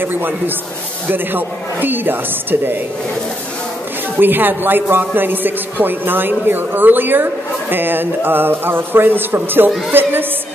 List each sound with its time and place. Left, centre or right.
0.0 s a man's voice: right
4.2 s a man's voice: right